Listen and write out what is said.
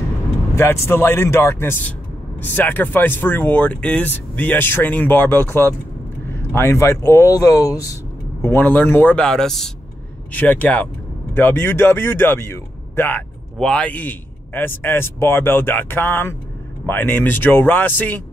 That's the light in darkness. Sacrifice for Reward is the Yes Training Barbell Club. I invite all those who want to learn more about us, check out www.yessbarbell.com. My name is Joe Rossi.